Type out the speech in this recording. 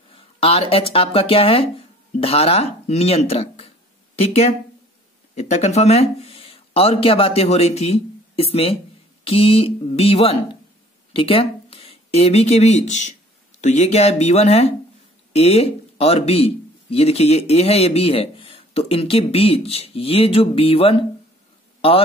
RH आपका क्या है, धारा नियंत्रक, ठीक है, इतना कंफर्म है। और क्या बातें हो रही थी इसमें कि B1, ठीक है, AB के बीच, तो ये क्या है, B1 है, A और B, ये देखिए ये A है ये B है, तो इनके बीच ये जो B1 और